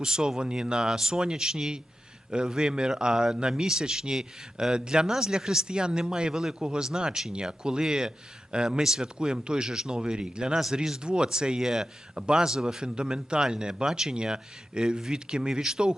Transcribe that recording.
Сфокусовані на сонячній вимір, а на місячній. Для нас, для християн, немає великого значення, коли ми святкуємо той же ж Новий рік. Для нас Різдво – це є базове, фундаментальне бачення, відки ми відштовхуємо.